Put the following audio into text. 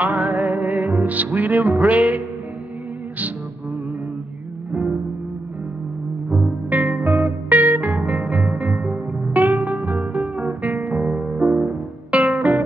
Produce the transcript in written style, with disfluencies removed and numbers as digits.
My sweet embraceable you.